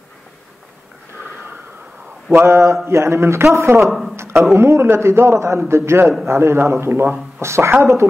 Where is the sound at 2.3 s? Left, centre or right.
Right.